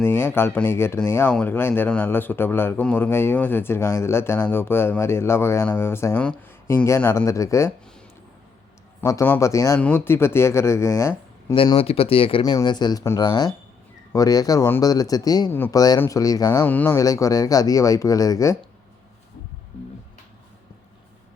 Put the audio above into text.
கால் பண்ணி கேட்டிருந்தீங்க. அவங்களுக்குலாம் இந்த இடம் நல்லா சூட்டபுளாக இருக்கும். முருங்கையும் வச்சுருக்காங்க இதில், தென்னந்தோப்பு, அது மாதிரி எல்லா வகையான விவசாயமும் இங்கே நடந்துகிட்ருக்கு. மொத்தமாக பார்த்தீங்கன்னா 110 ஏக்கர் இருக்குதுங்க. இந்த 110 ஏக்கருமே இவங்க சேல்ஸ் பண்ணுறாங்க. ஒரு ஏக்கர் 9,30,000 சொல்லியிருக்காங்க. இன்னும் விலை குறையிறதுக்கு அதிக வாய்ப்புகள் இருக்குது.